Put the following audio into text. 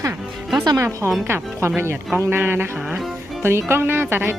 ค่ะ ก็จะมาพร้อมกับความละเอียดกล้องหน้านะคะ ตัวนี้กล้องหน้าจะได้